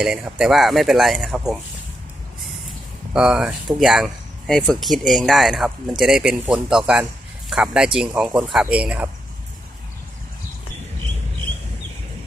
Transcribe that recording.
เลยนะครับ แต่ว่าไม่เป็นไรนะครับผม ก็ทุกอย่างให้ฝึกคิดเองได้นะครับ มันจะได้เป็นผลต่อการขับได้จริงของคนขับเองนะครับ